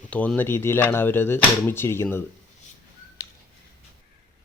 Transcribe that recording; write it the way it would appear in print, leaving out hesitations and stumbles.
തോന്നുന്ന രീതിയിലാണ് അവരത് നിർമ്മിച്ചിരിക്കുന്നത്.